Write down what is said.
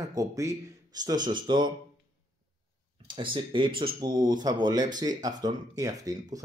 κοπεί στο σωστό ύψος που θα βολέψει αυτόν ή αυτήν που θα.